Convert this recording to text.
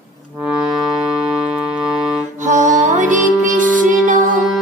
Hare Krishna.